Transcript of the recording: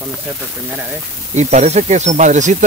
Conocer por primera vez. Y parece que su madrecita.